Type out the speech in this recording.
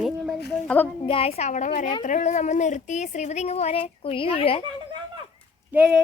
അപ്പൊ ഗായ്സ്, അവിടെ വരെ അത്രേ ഉള്ളൂ. നമ്മൾ നിർത്തി. ശ്രീപതി ഇങ്ങ് പോരെ, കുഴി വീഴുവേ. ദേ, ദേ.